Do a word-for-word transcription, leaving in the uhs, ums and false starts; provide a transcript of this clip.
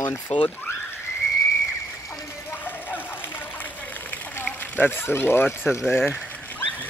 Food. That's the water there.